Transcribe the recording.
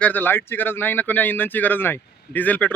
लाईटची गरज नाही ना कोण्या इंधनची गरज नाही, डिझेल पेट्रोल.